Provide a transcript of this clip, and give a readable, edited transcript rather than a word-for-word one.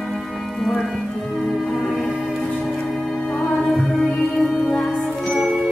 Or paint my future on a green glass.